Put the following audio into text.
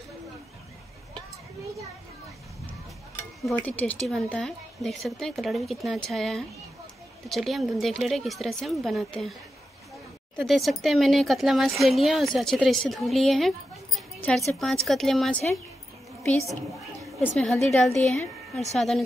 बहुत ही टेस्टी बनता है। देख सकते हैं कलर भी कितना अच्छा आया है। तो चलिए हम देख ले रहे हैं किस तरह से हम बनाते हैं। तो देख सकते हैं मैंने कतला माछ ले लिया, उसे अच्छी तरह से धो लिए हैं। 4 से 5 कतले माछ है पीस। इसमें हल्दी डाल दिए हैं और स्वाद अनुसार।